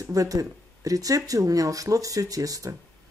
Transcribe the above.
В этом рецепте у меня ушло все тесто.